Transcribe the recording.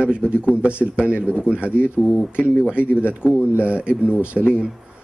بده يكون بس ال panel، بده يكون حديث، وكلمة وحيدة بدها تكون لابنه سليم.